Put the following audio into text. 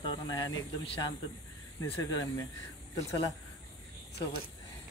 वातावरण आहे आणि एकदम शांत निसर्गरम्य. तर चला सोबत.